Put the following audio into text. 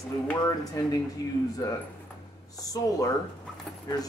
We were intending to use solar. There's